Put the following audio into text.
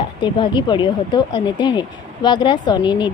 તે ભાગી પડ્યો હતો અને તેણે વાગરા સોનીની.